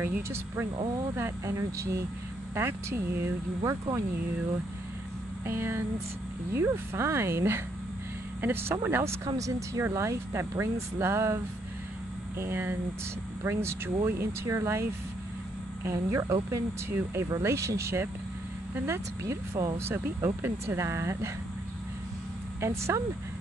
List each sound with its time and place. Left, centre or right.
1.1 s speech: right
5.5 s speech: right
16.9 s speech: right
17.4 s speech: right
19.9 s speech: right
22.6 s speech: right